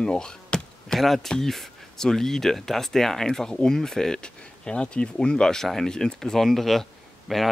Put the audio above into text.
Noch relativ solide, dass der einfach umfällt. Relativ unwahrscheinlich, insbesondere wenn er